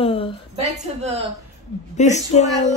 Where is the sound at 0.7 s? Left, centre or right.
Centre.